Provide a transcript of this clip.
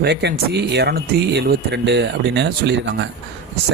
Vacancy 272 அப்படின்னு சொல்லியிருக்காங்க.